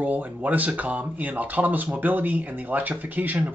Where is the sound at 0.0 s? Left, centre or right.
Right.